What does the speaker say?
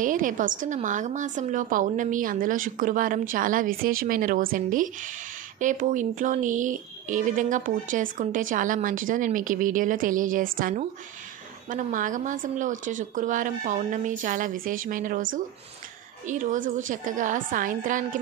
రేపు వస్తున్న మాఘమాసంలో పౌర్ణమి, అందులో శుక్రవారం చాలా విశేషమైన రోజండి. రేపు ఇంట్లోని ఏ విధంగా పూజ చేసుకుంటే చాలా మంచిదో నేను మీకు ఈ వీడియోలో తెలియజేస్తాను. మనం మాఘమాసంలో వచ్చే శుక్రవారం పౌర్ణమి చాలా విశేషమైన రోజు. ఈ రోజు చక్కగా సాయంత్రానికి.